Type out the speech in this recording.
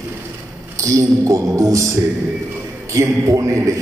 ¿Quién conduce? ¿Quién pone el